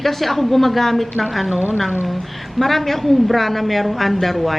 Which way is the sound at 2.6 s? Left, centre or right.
Centre.